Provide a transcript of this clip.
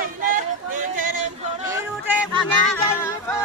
Irute kunyanja.